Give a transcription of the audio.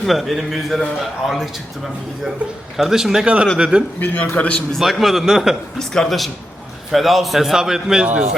Benim bir üzerime ağırlık çıktı, ben bir gidiyorum. Kardeşim, ne kadar ödedin? Bilmiyorum kardeşim, bize. Bakmadın değil mi? Biz kardeşim. Feda olsun ya. Hesap etmeyiz diyorsun.